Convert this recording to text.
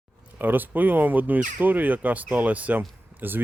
Розповім вам одну історію, яка сталася з